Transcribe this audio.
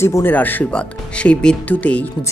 জীবনের আশীর্বাদ, সেই বিদ্যুতেই।